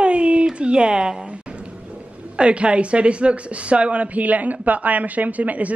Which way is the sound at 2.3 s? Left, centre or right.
Right.